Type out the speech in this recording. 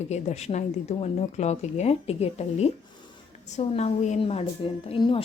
ದರ್ಶನ ಇದ್ದಿದ್ದು 1 ಓ ಕ್ಲಾಕಿಗೆ ಟಿಕೆಟಲ್ಲಿ. ಸೊ ನಾವು ಏನು ಮಾಡಿದ್ವಿ ಅಂತ ಇನ್ನೂ.